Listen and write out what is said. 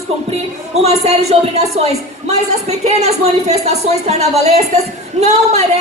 Cumprir uma série de obrigações, mas as pequenas manifestações carnavalescas não merecem.